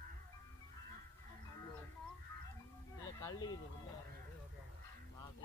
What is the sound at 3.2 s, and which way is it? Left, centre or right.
Speech, centre.